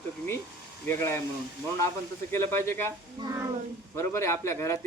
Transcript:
की मी वेगळा आहे म्हणून. म्हणून आपण तसं केलं पाहिजे का? बरोबर आहे. आपल्या घरातील.